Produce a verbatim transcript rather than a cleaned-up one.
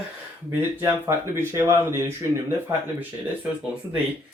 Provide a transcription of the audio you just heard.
Belirteceğim farklı bir şey var mı diye düşündüğümde farklı bir şey de söz konusu değil.